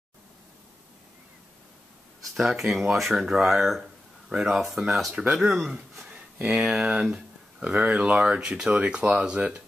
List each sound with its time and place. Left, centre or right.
2.3 s speech: centre